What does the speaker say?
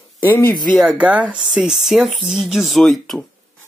MVH 618.